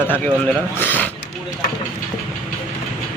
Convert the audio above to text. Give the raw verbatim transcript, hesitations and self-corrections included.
থাকে বন্ধুরা।